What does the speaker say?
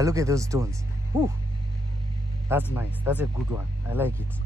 Look at those stones. Ooh, that's nice. That's a good one. I like it.